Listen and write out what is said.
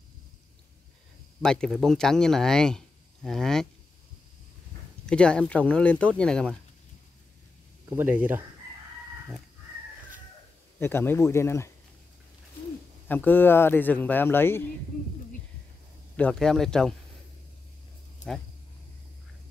Bạch thì phải bông trắng như này. Đấy. Thấy chưa, em trồng nó lên tốt như này cơ mà. Có vấn đề gì đâu. Đấy. Đây cả mấy bụi đây nữa này. Em cứ đi rừng và em lấy được thì em lại trồng. Đấy.